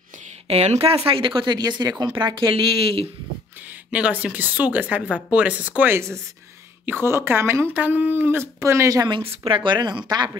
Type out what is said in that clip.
A única saída que eu teria seria comprar aquele negocinho que suga, sabe? Vapor, essas coisas. E colocar, mas não tá nos meus planejamentos por agora não, tá?